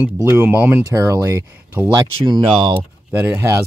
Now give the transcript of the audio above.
Blue momentarily to let you know that it has